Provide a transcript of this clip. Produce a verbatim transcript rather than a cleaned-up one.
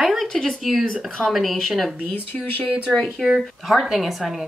I like to just use a combination of these two shades right here. The hard thing is finding a